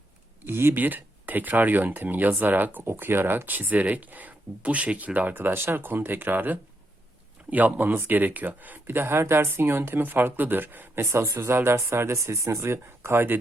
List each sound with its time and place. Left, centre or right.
0.4 s speech: right
11.3 s speech: right